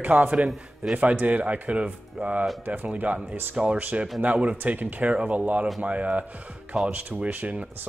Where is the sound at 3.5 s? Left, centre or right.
Right.